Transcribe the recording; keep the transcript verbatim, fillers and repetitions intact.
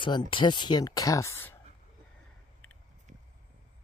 So ein Tässchen Kaff.